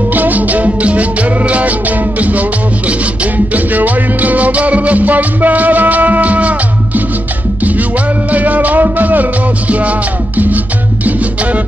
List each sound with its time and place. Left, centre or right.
0.1 s music: right
8.3 s music: right